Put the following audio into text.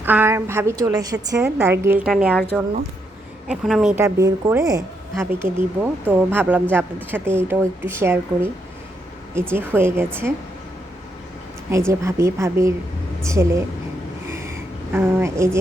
আর ভাবি চলে এসেছে তার গ্রিলটা নেওয়ার জন্য। এখন আমি এটা বের করে ভাবিকে দিব। তো ভাবলাম যে আপনাদের সাথে এটাও একটু শেয়ার করি। এই যে হয়ে গেছে। এই যে ভাবি, ভাবির ছেলে, এই যে।